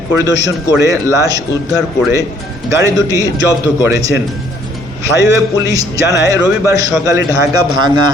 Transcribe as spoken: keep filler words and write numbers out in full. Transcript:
পরিদর্শন করে লাশ উদ্ধার করে গাড়ি দুটি জব্দ করেছেন। হাইওয়ে পুলিশ জানায়, রবিবার সকালে ঢাকা ভাঙা।